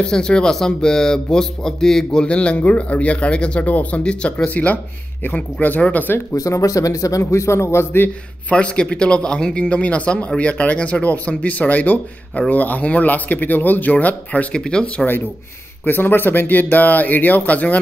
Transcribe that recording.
Sanctuary of Assam boasts of the golden langur? আৰু ইয়াৰ correct এনচাৰটো option D, চক্ৰশিলা। এইখন কোকৰাঝাৰত আছে। Question number 77, which one was the first capital of Ahom kingdom in Assam? আৰু ইয়াৰ correct এনচাৰটো option B, Charaideo. আৰু আহোমৰ last capital হ'ল Jorhat, first capital Charaideo. Question number 78, the area of Kaziranga.